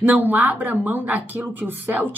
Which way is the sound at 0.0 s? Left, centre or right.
Right.